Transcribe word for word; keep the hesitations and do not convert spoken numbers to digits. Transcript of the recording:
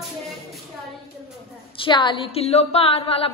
छियालीस किलो भार वाला।